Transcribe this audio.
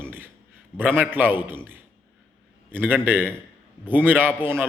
భ్రమ ఎట్లా అవుతుంది? ఎందుకంటే భూమి రాపో.